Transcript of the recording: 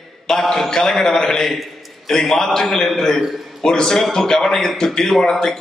Doctor கலைஞர் அவர்களே, இதை மாற்றுங்கள் என்று ஒரு சிறப்பு கவன ஈர்ப்பு தீர்மானத்தை.